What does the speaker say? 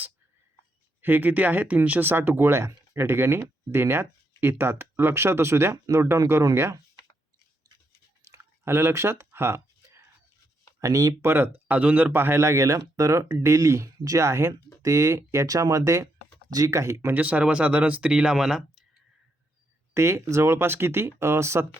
हे किती आहे? 360 गोळ्या या ठिकाणी देण्यात येतात. लक्षात असू द्या, नोट डाऊन करून घ्या. आलं लक्षात? हां. आणि परत अजून जर पाहायला गेलं तर डेली जे आहे ते याच्यामध्ये जी काही म्हणजे सर्वसाधारण स्त्रीला म्हणा ते जवळपास किती?